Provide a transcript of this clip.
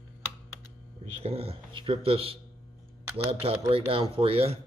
We're just gonna strip this laptop right down for you.